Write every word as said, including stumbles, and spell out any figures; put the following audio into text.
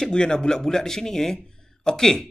Cikgu yang nak bulat-bulat di sini eh. Okey.